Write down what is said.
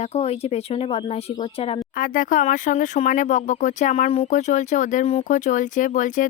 দেখো ওই যে পেছনে বদমাইশি করছে। আর দেখো আমার সঙ্গে সমানে বকবক করছে, আমার মুখও চলছে ওদের মুখও চলছে। বলছে।